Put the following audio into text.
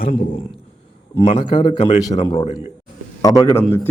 ആരംഭവും. മണക്കാട് കമലേശ്വരം റോഡിൽ അപകടം.